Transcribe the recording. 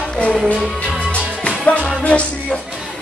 Van amnesia.